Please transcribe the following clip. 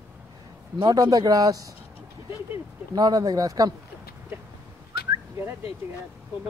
Not on the grass. Not on the grass. Come.